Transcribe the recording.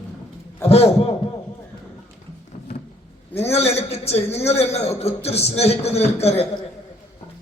അപ്പോ നിങ്ങൾ എന്നെ ഒത്തിരി സ്നേഹിക്കുന്നത് എനിക്കറിയാം.